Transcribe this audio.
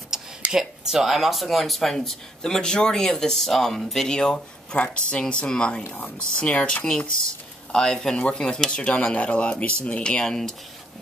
Okay, so I'm also going to spend the majority of this video practicing some of my snare techniques. I've been working with Mr. Dunn on that a lot recently, and